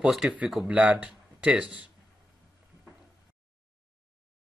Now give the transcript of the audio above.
Positive fecal blood test.